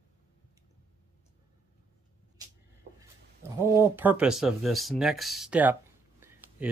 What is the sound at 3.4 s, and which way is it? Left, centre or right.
Speech, centre.